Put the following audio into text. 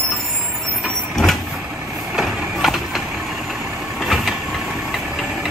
(no speech)